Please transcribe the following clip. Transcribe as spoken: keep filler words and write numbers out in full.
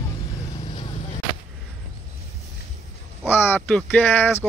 Waduh guys.